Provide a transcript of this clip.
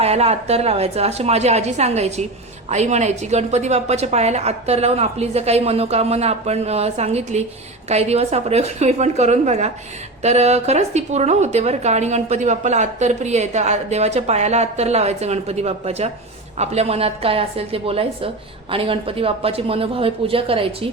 पायाला अत्तर लावायचं, असं माझी आजी सांगायची. आई म्हणायची, गणपती बाप्पाच्या पायाला अत्तर लावून आपली जर काही मनोकामना आपण सांगितली, काही दिवस हा प्रयोग तुम्ही पण करून बघा, तर खरंच ती पूर्ण होते बरं का. आणि गणपती बाप्पाला अत्तर प्रिय आहे, तर देवाच्या पायाला अत्तर लावायचं गणपती बाप्पाच्या, आपल्या मनात काय असेल ते बोलायचं आणि गणपती बाप्पाची मनोभावे पूजा करायची.